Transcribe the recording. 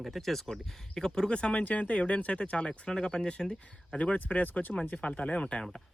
అయితే చేసుకోండి. ఇక పురుగు సంబంధించిన అయితే ఎవిడెన్స్ అయితే చాలా ఎక్సలెంట్గా పనిచేసింది. అది కూడా స్ప్రే చేసుకోవచ్చు, మంచి ఫలితాలే ఉంటాయన్నమాట.